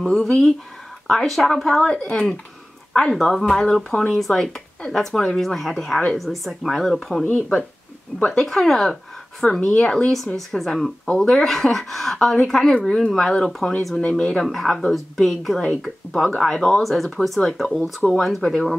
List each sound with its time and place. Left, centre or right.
0.0 s speech: centre
2.0 s speech: centre
4.4 s speech: centre
7.2 s speech: left
8.4 s speech: centre
9.6 s speech: centre
10.1 s speech: centre
14.4 s speech: centre